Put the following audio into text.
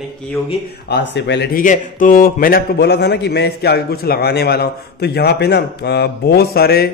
की होगी आज से पहले, ठीक है। तो मैंने आपको बोला था ना कि मैं इसके आगे कुछ लगाने वाला हूँ, तो यहाँ पे ना बहुत सारे।